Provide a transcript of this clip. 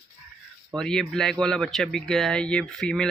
और ये ब्लैक वाला बच्चा बिक गया है, ये फीमेल।